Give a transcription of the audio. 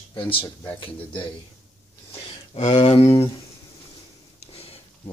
Expensive back in the day.